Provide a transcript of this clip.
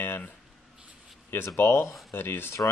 And he has a ball that he's throwing.